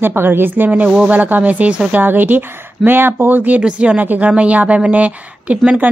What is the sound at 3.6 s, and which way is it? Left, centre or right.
Speech, right.